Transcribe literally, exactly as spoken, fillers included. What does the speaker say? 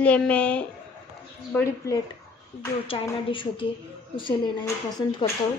इसलिए मैं बड़ी प्लेट जो चाइना डिश होती है उसे लेना ही पसंद करता हूँ।